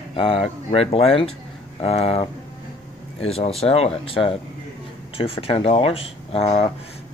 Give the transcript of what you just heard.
Red Blend is on sale at 2 for $10.